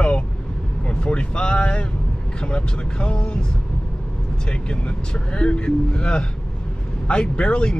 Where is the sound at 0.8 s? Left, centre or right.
Left.